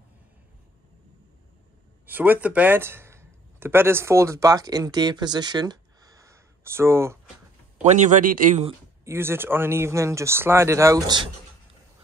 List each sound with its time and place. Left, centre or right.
2.0 s speech: centre
7.8 s speech: right
9.0 s speech: centre